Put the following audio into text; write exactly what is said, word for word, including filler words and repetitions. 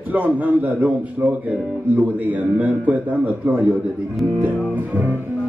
Plan handlar det om Schlager Loreen, men på ett annat plan gör det det inte.